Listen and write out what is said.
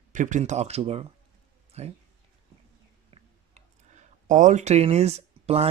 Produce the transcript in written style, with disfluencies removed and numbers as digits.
15th October है। All trainees plan.